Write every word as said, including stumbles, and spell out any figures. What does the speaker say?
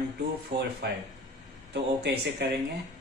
Two four five. तो वो कैसे करेंगे?